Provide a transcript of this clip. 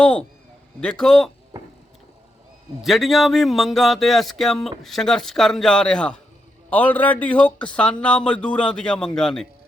دیکھو، جیہڑیاں وی منگاں تے ایس کے ایم سنگھرش کرن جا رہیا، آلریڈی اوہ کساناں مزدوراں دیاں منگاں نیں۔